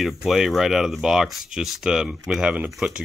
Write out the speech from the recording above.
To play right out of the box, just with having to put together.